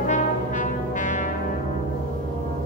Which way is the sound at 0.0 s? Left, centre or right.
Left.